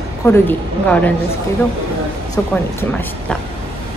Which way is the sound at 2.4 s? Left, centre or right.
Centre.